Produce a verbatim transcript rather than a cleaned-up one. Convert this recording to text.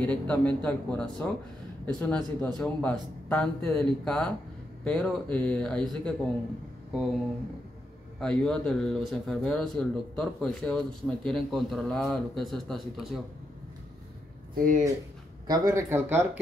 Directamente al corazón. Es una situación bastante delicada, pero eh, ahí sí que con, con ayuda de los enfermeros y el doctor, pues ellos me tienen controlada lo que es esta situación. Eh, cabe recalcar que